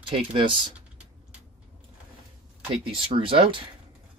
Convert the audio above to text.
Take these screws out.